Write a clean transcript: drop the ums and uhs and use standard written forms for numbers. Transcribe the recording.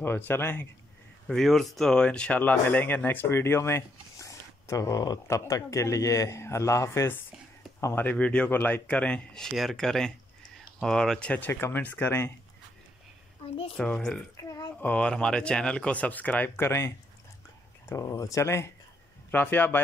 तो चलें व्यूअर्स, तो इंशाल्लाह मिलेंगे नेक्स्ट वीडियो में। तो तब तक के लिए अल्लाह हाफिज़। हमारी वीडियो को लाइक करें, शेयर करें और अच्छे अच्छे कमेंट्स करें, तो और हमारे चैनल को सब्सक्राइब करें। तो चलें राफिया, बाय।